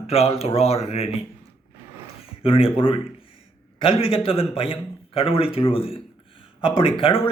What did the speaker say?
கற்றால் தொழாரணி. இதனுடைய பொருள், கல்வி கற்றதன் பயன் கடவுளை தொழுவது. அப்படி கடவுளை.